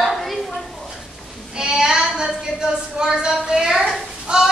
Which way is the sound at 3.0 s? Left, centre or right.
Centre.